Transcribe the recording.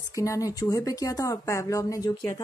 Skinner ने चूहे पे किया था और पावलोव ने जो किया था।